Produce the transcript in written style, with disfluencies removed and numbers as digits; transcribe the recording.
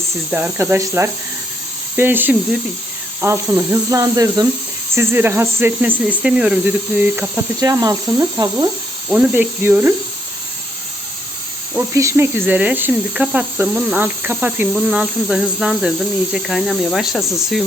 Siz de arkadaşlar. Ben şimdi altını hızlandırdım. Sizi rahatsız etmesini istemiyorum. Düdüklüyü kapatacağım altını tavuğu. Onu bekliyorum. O pişmek üzere. Şimdi kapattım. Kapatayım. Bunun altını da hızlandırdım. İyice kaynamaya başlasın. Suyum.